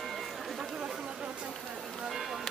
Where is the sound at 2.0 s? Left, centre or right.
Centre.